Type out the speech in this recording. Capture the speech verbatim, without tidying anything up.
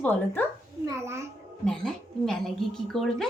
বলো তো? মেলায়। মেলায়? তুমি মেলায় গিয়ে কি করবে?